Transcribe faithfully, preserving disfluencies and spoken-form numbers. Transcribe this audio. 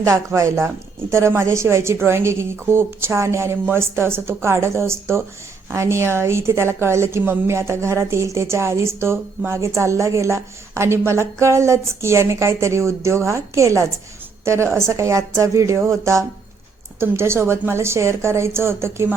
दाखवायला. तर माझ्या शिवायची ड्रॉइंग आहे की खूप छान आहे आणि मस्त असं तो काढत असतो. आणि इथे त्याला कळलं की मम्मी आता घरात येईल, त्याच्या आधीच तो मागे चालला गेला आणि मला कळलंच की याने काहीतरी उद्योग हा केलाच. तर असं काही आजचा व्हिडिओ होता, तुमच्यासोबत मला शेअर करायचं होतं की.